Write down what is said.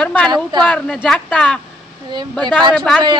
ઘરમાં ને ઉપર ને જાગતા બધા હવે બહારથી.